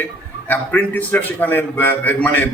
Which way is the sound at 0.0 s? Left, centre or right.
Left.